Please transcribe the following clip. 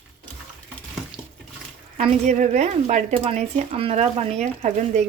আমি যেভাবে বাড়িতে বানিয়েছি আপনারা বানিয়ে খাবেন, দেখবেন।